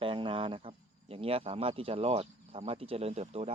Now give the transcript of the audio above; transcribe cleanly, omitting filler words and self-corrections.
ปลงนานะครับ อย่างเงี้ยสามารถที่จะรอด สามารถที่จะเจริญเติบโตได้